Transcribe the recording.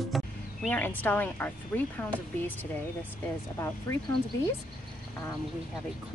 We are installing our 3 pounds of bees today. This is about 3 pounds of bees. We have a